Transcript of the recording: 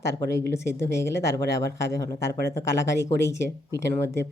তারপরে ওইগুলো সেদ্ধ হয়ে গেলে তারপরে আবার খাবে হলো। তারপরে তো কালাকারি করেইছে পিঠের মধ্যে।